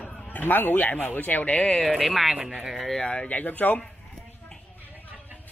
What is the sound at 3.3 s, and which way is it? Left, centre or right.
Speech, left.